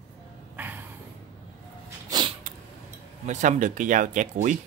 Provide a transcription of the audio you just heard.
Mới xăm được cái dao chẻ củi.